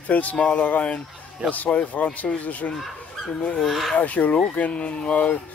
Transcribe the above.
Felsmalereien, ja. Zwei französischen Archäologinnen mal.